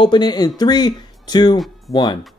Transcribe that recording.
Open it in 3, 2, 1.